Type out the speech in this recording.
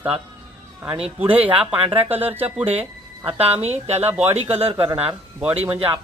आणि पुढे ह्या पांढऱ्या कलरच्या पुढे आता आम्ही त्याला बॉडी कलर करणार. बॉडी म्हणजे.